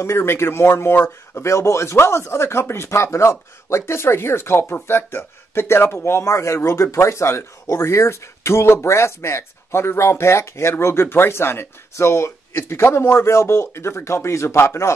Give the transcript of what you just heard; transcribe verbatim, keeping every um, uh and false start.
Making it more and more available, as well as other companies popping up. Like this right here is called Perfecta. Picked that up at Walmart, had a real good price on it. Over here's Tula Brass Max, hundred round pack, had a real good price on it. So it's becoming more available and different companies are popping up.